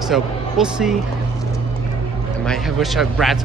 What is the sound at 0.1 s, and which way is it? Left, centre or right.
Speech, centre.